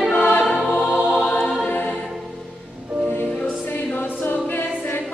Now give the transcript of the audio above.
Parole. E io sì lo so che se.